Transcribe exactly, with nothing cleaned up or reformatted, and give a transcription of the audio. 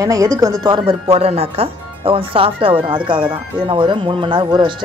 ஏன்னா எதுக்கு வந்து துவரம்பருப்பு போடுறேன்னாக்கா கொஞ்சம் சாஃப்டாக வரும், அதுக்காக தான். இதை நான் ஒரு மூணு மணி நேரம் ஊற வச்சுட்டேன்.